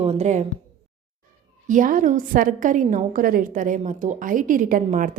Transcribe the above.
ಅಂದರೆ, ಯಾರು ಸರ್ಕಾರಿ ನೌಕರರಿರ್ತಾರೆ ಮತ್ತು IT return ಮಾಡ್ತಾ.